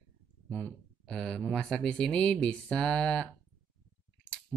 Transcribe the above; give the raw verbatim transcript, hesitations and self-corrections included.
Mem- eh, memasak di sini bisa.